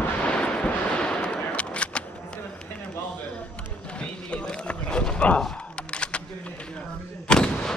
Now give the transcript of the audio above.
He's gonna pin and weld it. Maybe this is.